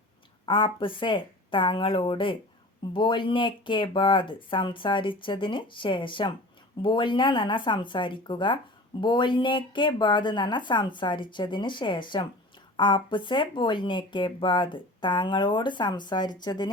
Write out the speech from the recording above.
ആപ്സെ താങ്കളോട്, ബോൽനെ കെ ബാദ് സംസാരിച്ചതിന് ശേഷം. ബോൽന എന്ന് പറഞ്ഞാൽ സംസാരിക്കുക, ബോൽനെ കെ ബാദ് എന്ന് പറഞ്ഞാൽ സംസാരിച്ചതിന് ശേഷം. ആപ്സെ ബോൽനെ കെ ബാദ് താങ്കളോട് സംസാരിച്ചതിന്.